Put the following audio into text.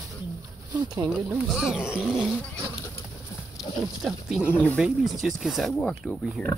Hey, Kanga, don't stop feeding. Don't stop feeding your babies just 'cause I walked over here.